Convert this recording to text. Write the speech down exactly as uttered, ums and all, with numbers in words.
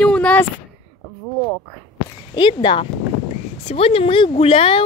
У нас влог. И да, сегодня мы гуляем.